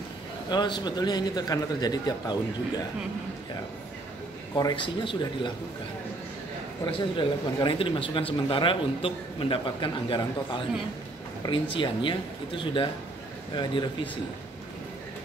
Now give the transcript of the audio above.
Oh, sebetulnya ini karena terjadi tiap tahun juga. Ya, koreksinya sudah dilakukan. Koreksinya sudah dilakukan karena itu dimasukkan sementara untuk mendapatkan anggaran totalnya. Perinciannya itu sudah direvisi.